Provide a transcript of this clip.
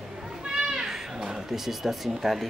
This is Dakshinkali.